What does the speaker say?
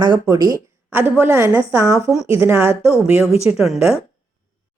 ചാണകപ്പൊടി, അതുപോലെ തന്നെ സാഫും ഇതിനകത്ത് ഉപയോഗിച്ചിട്ടുണ്ട്.